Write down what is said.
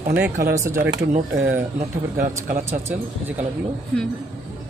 অনেক কালার আছে, যারা একটু নোট টাইপের কালার চাচ্ছেন, এই যে কালারগুলো।